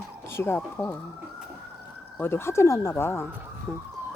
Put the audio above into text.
귀가 아파. 어디 화재 났나 봐.